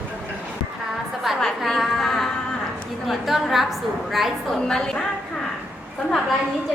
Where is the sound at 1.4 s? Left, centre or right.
Centre.